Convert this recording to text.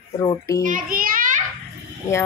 रोटी या।